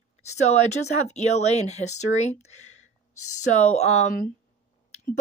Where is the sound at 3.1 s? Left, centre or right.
Left.